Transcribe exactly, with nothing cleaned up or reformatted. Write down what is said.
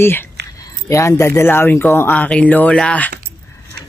Yan, dadalawin ko ang aking lola.